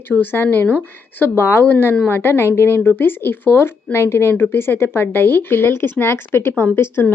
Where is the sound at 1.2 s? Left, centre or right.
Left.